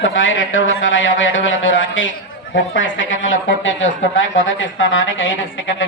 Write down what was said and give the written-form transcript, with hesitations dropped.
250 అడుగుల దూరాన్ని 30 సెకండ్లు పూర్తి చేస్తున్నాయి. మొదటి స్థానానికి 5 సెకండ్లు.